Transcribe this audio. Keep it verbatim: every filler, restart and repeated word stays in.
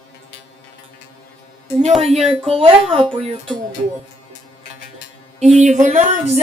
В нього є колега по Ютубу, і вона взяла.